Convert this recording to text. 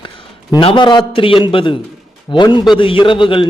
நவராத்திரி என்பது 9 இரவுகள்.